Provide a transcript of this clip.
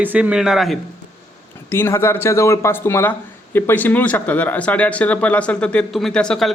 पैसे मिळणार आहेत. 3000च्या जवळपास तुम्हाला हे पैसे मिळू शकतात. जर 850 रुपयाला असेल तर ते तुम्ही त्याचं.